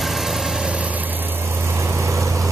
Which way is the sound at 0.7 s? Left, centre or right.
Right.